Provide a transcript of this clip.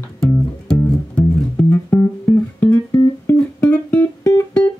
(no speech)